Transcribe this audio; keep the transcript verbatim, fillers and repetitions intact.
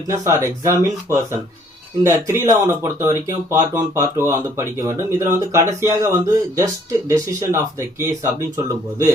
Witness or examined person. இந்த three லெவனை பொறுத்த வரைக்கும் part one, part two வந்து படிக்க வேண்டும். இதில் வந்து கடைசியாக வந்து just decision of the case அப்படின்னு சொல்லும்போது.